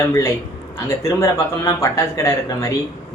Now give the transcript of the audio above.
பிள்ளை. அங்கே திரும்புகிற பக்கம்லாம் பட்டாசு கடை இருக்கிற மாதிரி.